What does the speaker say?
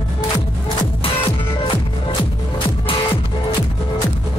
(no speech)